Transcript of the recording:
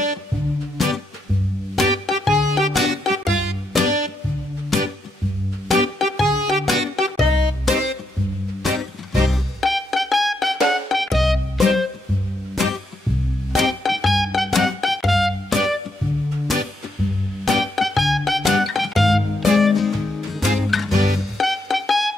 (no speech)